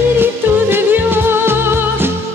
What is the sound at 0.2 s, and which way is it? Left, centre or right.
Music, right.